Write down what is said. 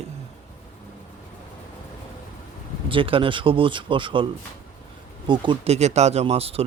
যেখানে সবুজ ফসল, পুকুর থেকে তাজা মাছ তুলে।